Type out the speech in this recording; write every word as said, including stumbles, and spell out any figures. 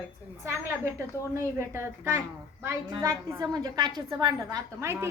चांगला भेटतो नाही भेटत काय. हा. बाईची जातीचं म्हणजे काचेचं भांड राहतं माहिती.